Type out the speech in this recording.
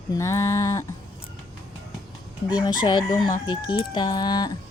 Gitna. Hindi masyadong makikita.